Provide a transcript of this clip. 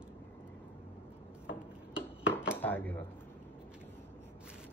Tiger.